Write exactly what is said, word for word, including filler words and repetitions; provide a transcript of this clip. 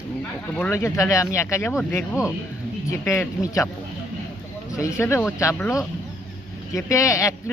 ওকে বললো যে তাহলে আমি একা যাবো, দেখবো, চেপে তুমি চাপো। সেই হিসেবে ও চাপলো, চেপে এক।